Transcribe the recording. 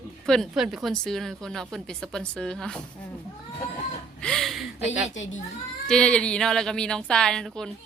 เพิ่นเป็นคนซื้อนะทุกคนเนาะเพิ่นเป็นสปอนเซอร์ค่ะ เจ๊ใหญ่ใจดี เจ๊จะดีเนาะแล้วก็มีน้องทรายนะทุกคน